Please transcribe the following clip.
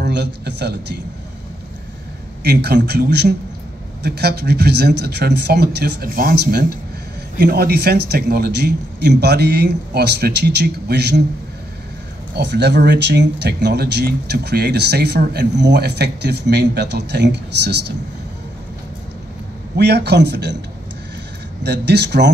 Lethality. In conclusion, the CUTT represents a transformative advancement in our defense technology, embodying our strategic vision of leveraging technology to create a safer and more effective main battle tank system. We are confident that this ground